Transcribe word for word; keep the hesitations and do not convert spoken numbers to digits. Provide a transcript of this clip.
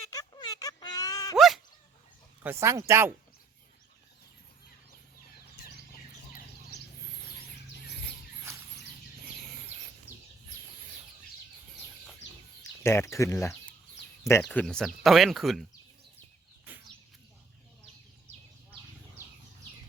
อุ้ย คอยสร้างเจ้า แดดขึ้นละ แดดขึ้นสันตะเว้นขึ้น